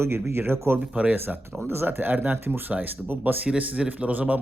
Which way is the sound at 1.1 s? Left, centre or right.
Right.